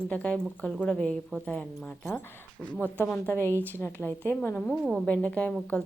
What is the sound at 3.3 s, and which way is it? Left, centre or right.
A woman's voice, left.